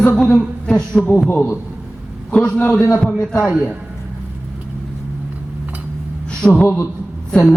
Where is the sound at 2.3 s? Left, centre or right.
Centre.